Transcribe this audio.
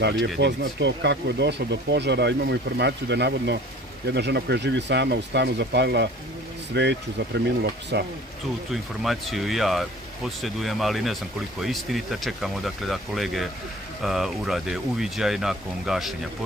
Da li je poznato kako je došlo do požara? Imamo informaciju da je navodno jedna žena koja živi sama u stanu zapalila sveću za preminulog psa. Tu informaciju ja posedujem, ali ne znam koliko je istinita. Čekamo dakle da kolege urade uviđaj nakon gašenja.